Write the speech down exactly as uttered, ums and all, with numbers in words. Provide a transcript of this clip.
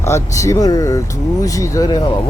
아침을 두 시 전에 한번.